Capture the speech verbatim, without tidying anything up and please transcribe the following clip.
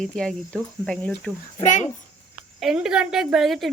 ರೀತಿಯಾಗಿತ್ತು Bengaluru to friends, ಎಂಟು ಗಂಟೆಗೆ ಬೆಳಗ್ಗೆ.